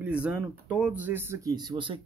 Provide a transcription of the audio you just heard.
Utilizando todos esses aqui. Se você